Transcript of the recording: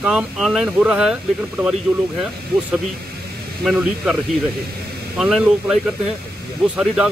काम ऑनलाइन हो रहा है, लेकिन पटवारी जो लोग हैं वो सभी मैनुअली कर ही रहे। ऑनलाइन लोग अप्लाई करते हैं, वो सारी डाक।